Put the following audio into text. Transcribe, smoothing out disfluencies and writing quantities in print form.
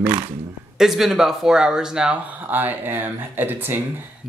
Amazing. It's been about 4 hours now. I am editing.